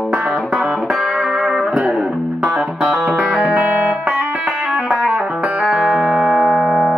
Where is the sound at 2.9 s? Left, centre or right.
Right.